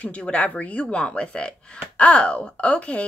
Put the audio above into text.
Can do whatever you want with it. Oh, okay.